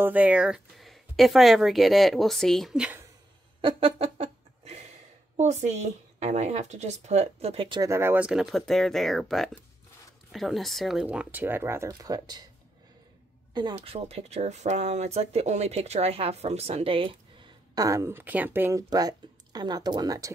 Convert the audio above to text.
There. If I ever get it, we'll see. We'll see. I might have to just put the picture that I was going to put there, but I don't necessarily want to. I'd rather put an actual picture from, it's like the only picture I have from Sunday camping, but I'm not the one that took